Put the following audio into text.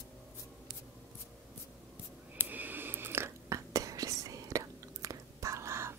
A terceira palavra.